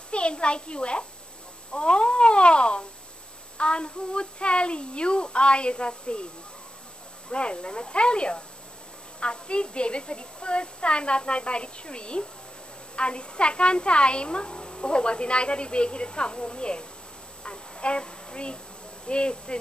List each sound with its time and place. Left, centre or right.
0.1 s a child's voice: left
7.2 s a woman's voice: left
17.4 s a sound: left
19.0 s a woman's voice: left